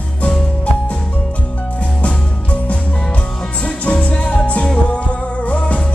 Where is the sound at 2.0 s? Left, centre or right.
Left.